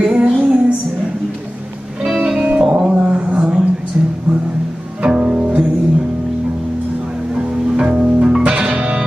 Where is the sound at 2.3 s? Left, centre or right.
Right.